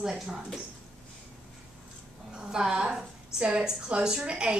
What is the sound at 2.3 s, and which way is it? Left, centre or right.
Speech, centre.